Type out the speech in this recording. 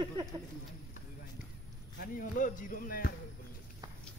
খানি হলো জিরো নাই আর।